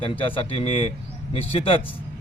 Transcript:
त्यांच्यासाठी मी निश्चितच.